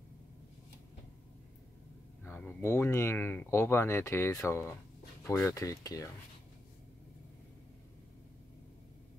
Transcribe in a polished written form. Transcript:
모닝 어반에 대해서 보여드릴게요.